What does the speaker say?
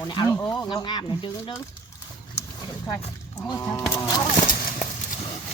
เนี่ย เอา โอ้ งามๆ เนี่ย ดึง ดึง โอ้ย